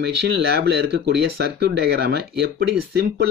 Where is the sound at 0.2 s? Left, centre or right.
Right.